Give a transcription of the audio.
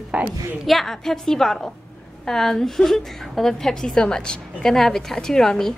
Yeah, a Pepsi bottle. I love Pepsi so much. Gonna have it tattooed on me.